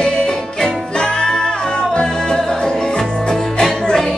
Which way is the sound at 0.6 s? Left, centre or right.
Centre.